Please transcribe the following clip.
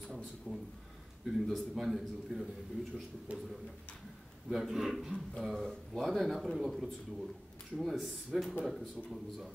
Samo sekundu. Vidim da ste manje egzaltirani nego jučer, što pozdravljam. Dakle, Vlada je napravila proceduru. Učinila je sve korake sukladno zakonu.